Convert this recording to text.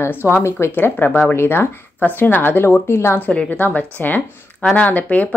சுவாமிக்கு வைக்கிற பிரபாவளி தான். ஃபஸ்ட்டு நான் அதில் ஒட்டிடலான்னு சொல்லிட்டு தான் வச்சேன். ஆனால் அந்த பேப்பர்